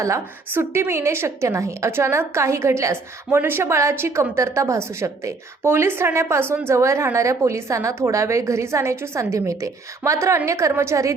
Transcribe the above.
सुट्टी मिळणे शक्य नाही. अचानक काही घडल्यास मनुष्यबळाची कमतरता भासू शकते. पोलीस ठाण्यापासून जवळ राहणाऱ्या पोलिसांना थोडा वेळ घरी जाण्याची संधी मिळते, मात्र अन्य कर्मचारी.